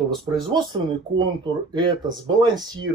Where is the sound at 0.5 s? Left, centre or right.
Centre.